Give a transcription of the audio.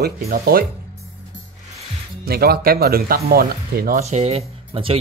Thì nó tối. Nên các bác kém vào đường tắp mon thì nó sẽ mình sử.